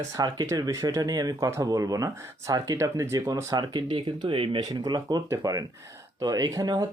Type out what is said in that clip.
সার্কিটের বিষয়টা নিয়ে আমি কথা বলবো না। সার্কিট আপনি যে কোনো সার্কিট দিয়ে কিন্তু এই মেশিনগুলো করতে পারেন। তো এইখানে।